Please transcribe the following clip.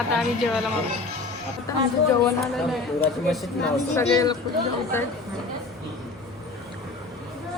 आता आम्ही जेवायला मागू. आता आमचं जेवण आलेलं आहे. सगळे लोक जेवत आहेत.